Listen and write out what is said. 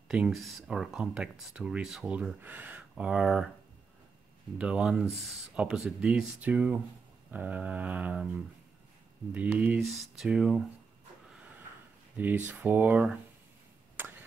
Things or contacts to resolder are the ones opposite these two, these two, these four.